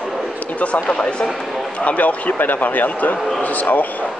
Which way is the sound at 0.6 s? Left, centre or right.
Left.